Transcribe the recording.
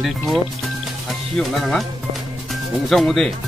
Mandeko pasi on·na nanga. Ong·ja ong·ode.